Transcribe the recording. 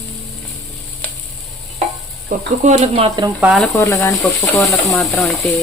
పప్పు కూరలకు మాత్రం, పాలకూరలు కానీ పప్పు కూరలకు మాత్రం అయితే.